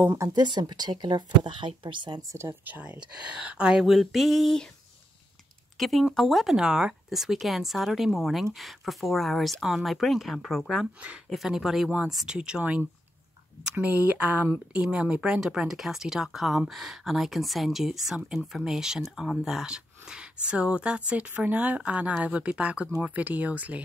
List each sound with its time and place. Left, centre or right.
0.2 s speech: right
0.6 s speech: right
2.2 s speech: right
2.6 s speech: right
3.8 s speech: centre
5.8 s speech: centre
12.4 s speech: centre